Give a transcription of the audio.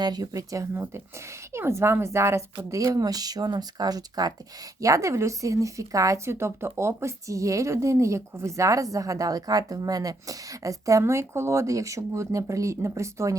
Енергію притягнути. І ми з вами зараз подивимося, що нам скажуть карти. Я дивлюсь сигніфікацію, тобто опис тієї людини, яку ви зараз загадали. Карти в мене з темної колоди, якщо будуть непристойні.